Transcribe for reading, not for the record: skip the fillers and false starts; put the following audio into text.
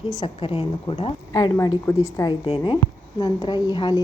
ಸಕ್ಕರೆಯನ್ನು ಕೂಡ ಆ್ಯಡ್ ಮಾಡಿ ಕುದಿಸ್ತಾ ಇದ್ದೇನೆ. ನಂತರ ಈ ಹಾಲಿನ.